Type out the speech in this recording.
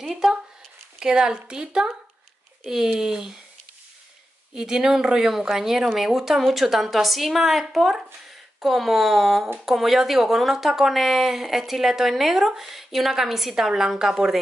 Queda altita y tiene un rollo mucañero. Me gusta mucho, tanto así más sport como ya os digo, con unos tacones estiletos en negro y una camisita blanca por dentro.